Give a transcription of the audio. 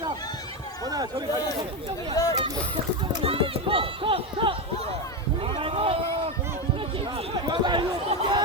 원아 저기 가지.